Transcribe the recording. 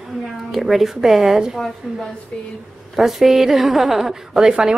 Get ready for bed. Watching BuzzFeed. BuzzFeed? Are they funny?